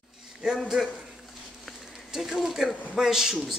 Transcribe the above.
And take a look at my shoes.